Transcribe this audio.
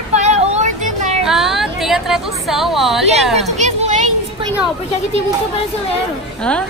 Para ordenar. Ah, tem a tradução, olha. E é em português, não é em espanhol, porque aqui tem muito brasileiro. Hã?